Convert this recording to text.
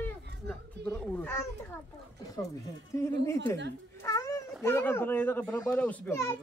نه، تو برو اونو. خب، تیر نیتری. یه دقیقه برو، یه دقیقه برو بالا، اوس بیا.